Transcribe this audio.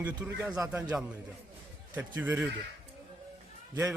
Götürürken zaten canlıydı. Tepki veriyordu. Gel.